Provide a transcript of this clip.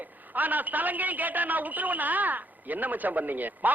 ஆனா சலங்கையும் கேட்டா நான் விட்டுருவேனா? என்ன மச்சான் பண்ணீங்க?